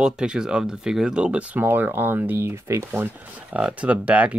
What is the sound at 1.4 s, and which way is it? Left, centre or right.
Speech, right.